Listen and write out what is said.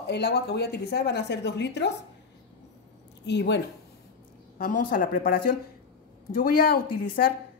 El agua que voy a utilizar van a ser 2 litros. Y bueno, vamos a la preparación. Yo voy a utilizar